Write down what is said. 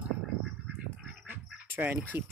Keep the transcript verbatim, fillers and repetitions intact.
Trying to keep